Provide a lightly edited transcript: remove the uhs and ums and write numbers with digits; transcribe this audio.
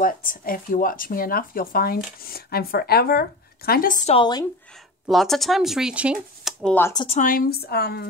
But if you watch me enough, you'll find I'm forever kind of stalling, lots of times reaching, lots of times